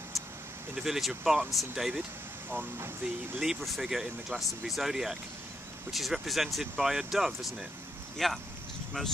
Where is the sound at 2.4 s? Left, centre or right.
Right.